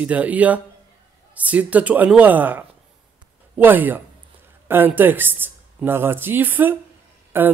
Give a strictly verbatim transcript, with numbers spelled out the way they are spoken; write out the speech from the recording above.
الابتدائية ستة أنواع، وهي un texte narratif.